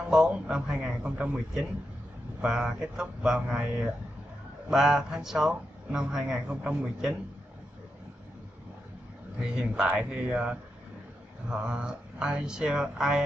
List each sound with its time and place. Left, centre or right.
0.1 s speech: centre
9.4 s speech: centre